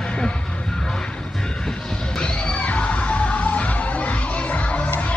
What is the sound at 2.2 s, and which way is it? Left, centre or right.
Music, left.